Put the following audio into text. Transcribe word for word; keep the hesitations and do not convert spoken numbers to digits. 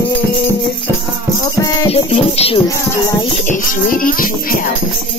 The Bluetooth device is ready to pair.